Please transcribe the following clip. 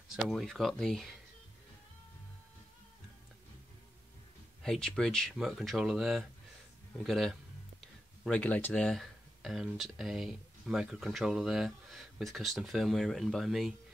So we've got the HBridge motor controller there, we've got a regulator there and a microcontroller there with custom firmware written by me.